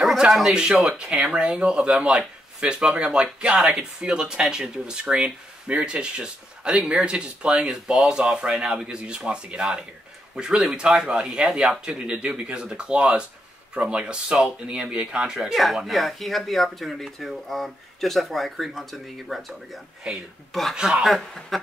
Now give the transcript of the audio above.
Every time they show a camera angle of them, like, fist bumping, I'm like, God, I can feel the tension through the screen. Mirotić just... I think Mirotić is playing his balls off right now because he just wants to get out of here. Which really we talked about. He had the opportunity to do because of the clause from, like, assault in the NBA contracts and whatnot. Yeah, he had the opportunity to. Just FYI, Kareem Hunt's in the red zone again. Hated. But how?